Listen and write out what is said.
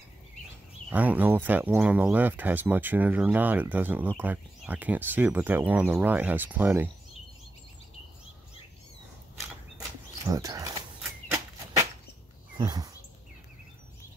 I don't know if that one on the left has much in it or not. It doesn't look like, I can't see it, but that one on the right has plenty. But